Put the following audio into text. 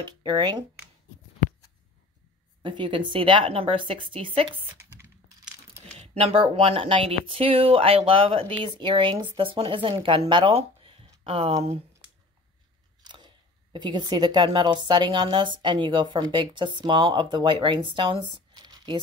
Earring. If you can see that, number 66. Number 192. I love these earrings. This one is in gunmetal. If you can see the gunmetal setting on this, and you go from big to small of the white rhinestones. These